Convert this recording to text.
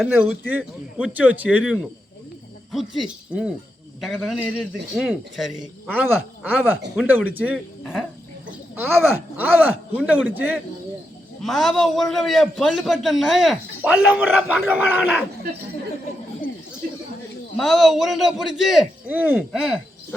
எண்ணெய் ஊற்றி குச்சி வச்சு எரியணும். குச்சி. ம். தக தகன்னு எரியறதுக்கு. ம். சரி. ஆவா ஆவா குண்டை குடிச்சு, ஆவா ஆவா குண்டை குடிச்சு. மாவை உருண்டை பல்லு பட்ட நாய. பல்ல முடுற பங்கமானவன. மாவை உருண்டை பிடிச்சி. ம். ஆ.